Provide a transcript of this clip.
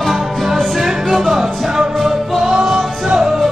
Cousin Bill the Terrible Two.